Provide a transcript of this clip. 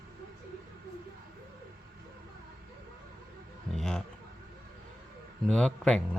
นี่ฮะ เนื้อแกร่ง